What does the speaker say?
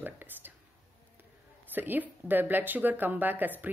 Test. So if the blood sugar come back as